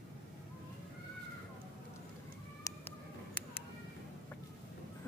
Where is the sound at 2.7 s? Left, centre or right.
Centre.